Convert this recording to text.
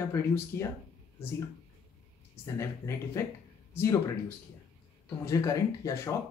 Produce किया? Zero. इसने net effect zero produce किया, तो मुझे करंट या शॉक।